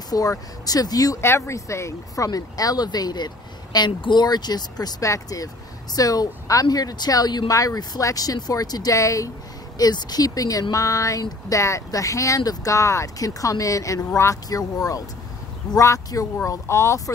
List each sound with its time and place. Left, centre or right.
0.1 s speech: left
1.2 s speech: left
3.7 s speech: left
5.0 s speech: left
9.8 s speech: left